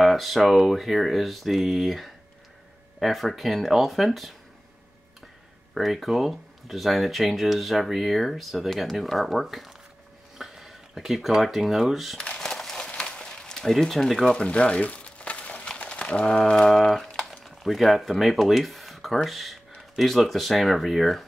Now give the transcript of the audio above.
So here is the African elephant. Very cool. Design that changes every year, so they got new artwork. I keep collecting those. They do tend to go up in value. We got the maple leaf, of course. These look the same every year.